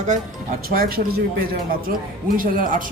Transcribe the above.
টাকায়, আর 6/128 জিবি পেয়ে যাবেন মাত্র 19,800।